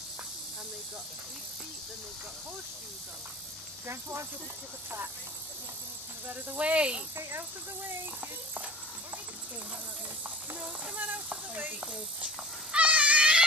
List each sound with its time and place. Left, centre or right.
3.8 s speech: right
6.6 s speech: right
7.2 s speech: right
10.6 s speech: right
12.7 s a sound: right